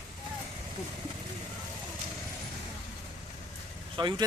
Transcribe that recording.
সবাই উঠে।